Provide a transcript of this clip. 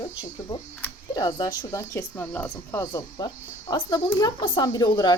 Çünkü bu biraz daha şuradan kesmem lazım. Fazlalık var. Aslında bunu yapmasam bile olur.